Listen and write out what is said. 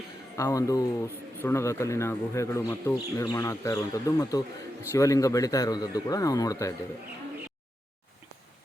ಆ ಒಂದು ಸುಣ್ಣದ ಕಲ್ಲಿನ ಗುಹೆಗಳು ಮತ್ತು ನಿರ್ಮಾಣ ಆಗ್ತಾ ಇರುವಂಥದ್ದು ಮತ್ತು ಶಿವಲಿಂಗ ಬೆಳೀತಾ ಇರುವಂಥದ್ದು ಕೂಡ ನಾವು ನೋಡ್ತಾ ಇದ್ದೇವೆ.